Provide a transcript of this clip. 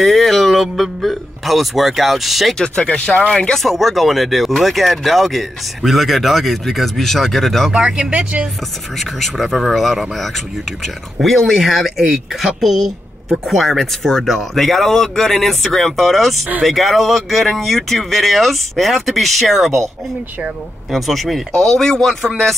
Hello, baby. Post-workout shake, just took a shower, and guess what we're going to do? Look at doggies. We look at doggies because we shall get a doggy. Barking bitches. That's the first curse word I've ever allowed on my actual YouTube channel. We only have a couple requirements for a dog. They got to look good in Instagram photos. They got to look good in YouTube videos. They have to be shareable. What do you mean shareable? On social media. All we want from this